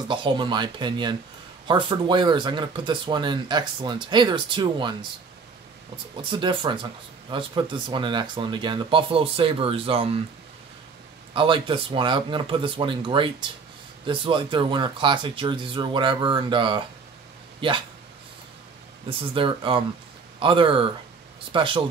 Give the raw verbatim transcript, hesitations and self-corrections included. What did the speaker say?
The home, in my opinion. Hartford Whalers, I'm going to put this one in excellent. Hey, there's two ones. What's what's the difference? Let's put this one in excellent again. The Buffalo Sabres, um, I like this one. I'm going to put this one in great. This is like their Winter Classic jerseys or whatever, and, uh, yeah. This is their, um, other special